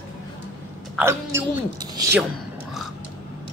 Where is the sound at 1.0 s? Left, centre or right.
Centre.